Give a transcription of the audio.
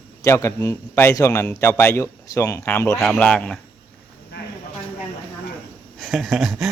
เจ้าก็ไปช่วงนั้น เจ้าไปอยู่ ช่วงหามรถหามรางนะ ไปกันหามรถ